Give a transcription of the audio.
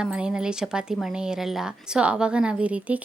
ಮನೆಯಲ್ಲಿ ಚಪಾತಿ ಮಣೆ ಇರಲ್ಲ. ಸೊ ಆವಾಗ ನಾವು ಈ ರೀತಿ.